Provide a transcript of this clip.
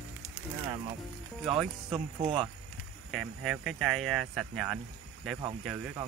Đó là một gói sulfur kèm theo cái chai sạch nhện để phòng trừ cái con.